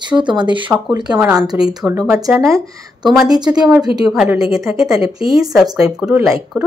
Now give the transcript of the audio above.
তোমাদের সকলকে আমার আন্তরিক ধন্যবাদ জানাই। তোমাদের যদি আমার ভিডিও ভালো লেগে থাকে তাহলে প্লিজ সাবস্ক্রাইব করো, লাইক করো।